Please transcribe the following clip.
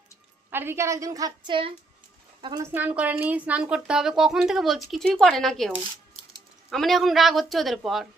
আর এদিকে আর একজন খাচ্ছে, এখনো স্নান করেনি, স্নান করতে হবে। কখন থেকে বলছি, কিছুই করে না কেউ। আমার এখন রাগ হচ্ছে ওদের পর।